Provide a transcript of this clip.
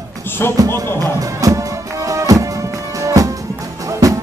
Chopp Motorrada.